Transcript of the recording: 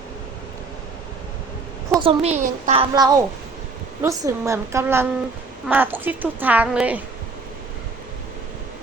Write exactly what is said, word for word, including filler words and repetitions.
พวกซอมบี้ยังตามเรา รู้สึกเหมือนกำลังมาทุกทิศทุกทางเลย